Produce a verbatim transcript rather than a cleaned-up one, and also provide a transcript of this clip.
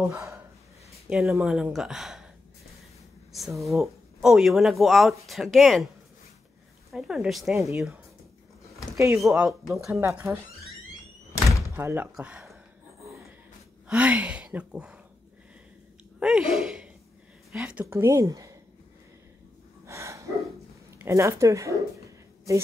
Yan ang mga langga. So, oh, you wanna go out again? I don't understand you. Okay, you go out. Don't come back, huh? Hala ka. Ay, naku. Ay, I have to clean. And after